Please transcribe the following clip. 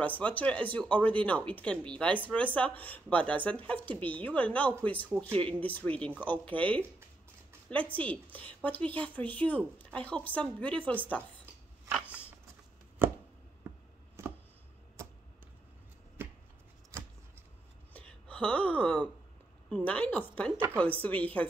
Swatcher, as you already know. It can be vice versa, but doesn't have to be. You will know who is who here in this reading, okay? Let's see what we have for you. I hope some beautiful stuff. Huh. Nine of Pentacles we have